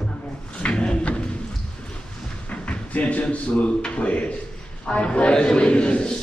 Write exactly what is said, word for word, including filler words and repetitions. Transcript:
Amen. Attention, salute, pledge. I pledge allegiance.